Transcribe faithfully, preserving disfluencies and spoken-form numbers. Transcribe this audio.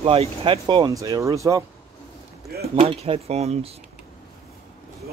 Like headphones here as well. Yeah. Mic headphones.